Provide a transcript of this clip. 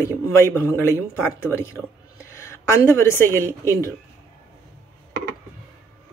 வைபவங்களையும் பார்த்து வருகிறோம். அந்த வரிசையில் இன்று.